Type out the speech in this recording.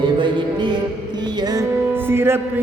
சேவையின் நித்திய சிறப்பு.